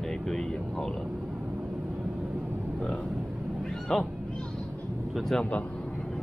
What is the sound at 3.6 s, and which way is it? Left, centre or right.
Cat, centre.